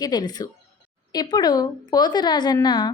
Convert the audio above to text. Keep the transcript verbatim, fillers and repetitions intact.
తెలుసు. ఇప్పుడు పోతురాజన్న.